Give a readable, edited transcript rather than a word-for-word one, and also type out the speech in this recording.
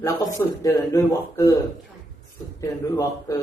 แล้วก็ฝึกเดินด้วย walker ฝึกเดินด้วย walker.